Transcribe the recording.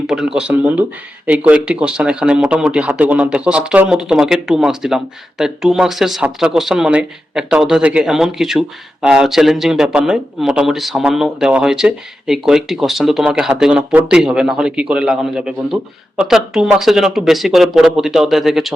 Important question বন্ধু। এই কয়েকটি কোশ্চেন এখানে মোটামুটি হাতে গোনা দেখো, 7টার মতো তোমাকে 2 মার্কস দিলাম। তাই 2 মার্কসের 7টা কোশ্চেন মানে একটা অধ্যায় থেকে এমন কিছু চ্যালেঞ্জিং ব্যাপার নয়, মোটামুটি সামান্য দেওয়া হয়েছে। এই কয়েকটি কোশ্চেন তো তোমাকে হাতে গোনা পড়তেই হবে, না হলে কি করে লাগানো যাবে বন্ধু? অর্থাৎ 2 মার্কসের জন্য একটু বেশি করে পড়ো, প্রতিটা অধ্যায় থেকে 6।